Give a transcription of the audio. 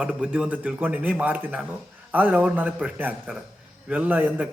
ಬುದ್ಧಿವಂತ ತಿಳ್ಕೊಂಡಿನಿ, ಮಾಡ್ತೀನಿ ನಾನು. ಆದರೆ ಅವ್ರು ನನಗೆ ಪ್ರಶ್ನೆ ಹಾಕ್ತಾರೆ. ಇವೆಲ್ಲ ಎಂದ.